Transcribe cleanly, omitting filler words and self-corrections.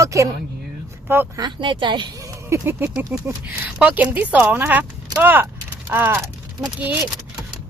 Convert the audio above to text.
เข็ม Telling you. พอฮะแน่ใจ พอเข็มที่สองนะคะ ก็เมื่อกี้